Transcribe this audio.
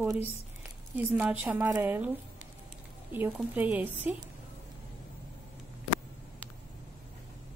Cores de esmalte amarelo. E eu comprei esse.